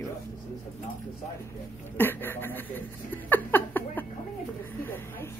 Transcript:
Justices have not decided yet whether to take on that case.